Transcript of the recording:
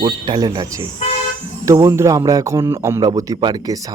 ওর talent আছে। তো বন্ধুরা, আমরা এখন অমরাবতী পার্কের।